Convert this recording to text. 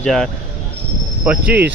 2025.